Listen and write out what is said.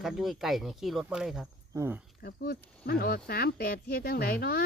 คันอยู่ใกล้ๆนี่ขี่รถมาเลยครับ ถ้าพูดมันออก38เฮ็ดจังไดเนาะ